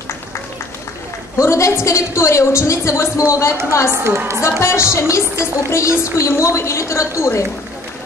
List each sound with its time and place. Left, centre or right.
1.4 s a woman's voice: left
3.9 s a woman's voice: right
4.4 s a woman's voice: left